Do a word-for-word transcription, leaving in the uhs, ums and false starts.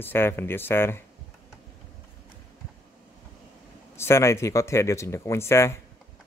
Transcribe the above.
Xe, phần đĩa xe này. Xe này thì có thể điều chỉnh được các bánh xe.